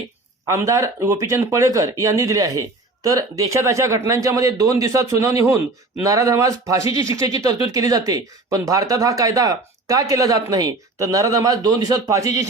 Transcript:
आमदार गोपीचंद पडळकर यांनी दिले आहे. तर देशात अशा घटनांच्या मध्ये 2 दिवसात सुनावणी होऊन नराधमास फाशीची शिक्षेची तरतूद केली जाते, पण भारतात हा कायदा का केला जात नाही? तर नराधमास 2 दिवसात फाशीची.